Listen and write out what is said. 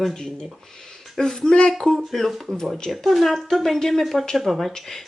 Godziny w mleku lub wodzie. Ponadto będziemy potrzebować